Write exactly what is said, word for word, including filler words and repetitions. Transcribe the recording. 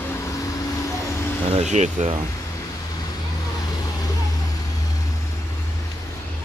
أنا جيت.